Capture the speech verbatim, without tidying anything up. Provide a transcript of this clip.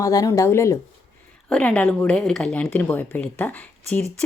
സമാധാനം ഉണ്ടാവില്ലല്ലോ. അവർ രണ്ടാളും കൂടെ ഒരു കല്യാണത്തിന് പോയപ്പോഴെടുത്ത ചിരിച്ച്.